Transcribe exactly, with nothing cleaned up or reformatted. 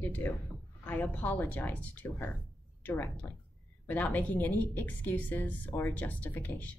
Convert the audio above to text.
To do. I apologized to her directly without making any excuses or justification.